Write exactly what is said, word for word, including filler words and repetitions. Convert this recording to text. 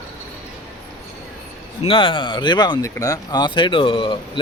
ఇంకా రేవా ఉంది ఇక్కడ ఆ సైడు.